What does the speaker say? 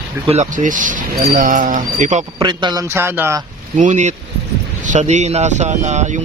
Bicol Access. Yan na ipapaprint na lang sana, ngunit sa di nasa na yung